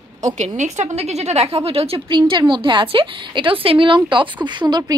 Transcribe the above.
ওকে, next আপনাদেরকে যেটা দেখাবো এটা হচ্ছে প্রিন্টের মধ্যে আছে, এটাও semi long tops, খুব সুন্দর।